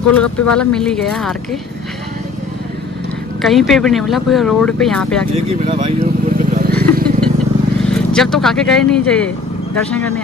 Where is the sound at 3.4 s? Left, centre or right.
Centre.